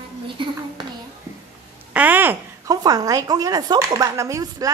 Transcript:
12 nè. À, không phải, có nghĩa là shop của bạn là Miu.